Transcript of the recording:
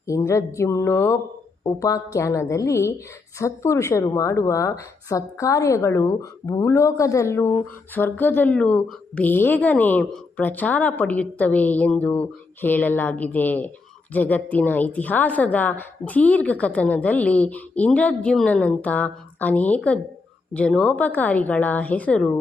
ಇಂದ್ರದ್ಯುಮ್ನೋಪಾಖ್ಯಾನದಲ್ಲಿ ಸತ್ಪುರುಷರು ಮಾಡುವ ಸತ್ಕಾರ್ಯಗಳು ಭೂಲೋಕದಲ್ಲೂ ಸ್ವರ್ಗದಲ್ಲೂ ಬೇಗನೆ ಪ್ರಚಾರ ಪಡೆಯುತ್ತವೆ ಎಂದು ಹೇಳಲಾಗಿದೆ. ಜಗತ್ತಿನ ಇತಿಹಾಸದ ದೀರ್ಘ ಕಥನದಲ್ಲಿ ಇಂದ್ರದ್ಯುಮ್ನಂಥ ಅನೇಕ ಜನೋಪಕಾರಿಗಳ ಹೆಸರು.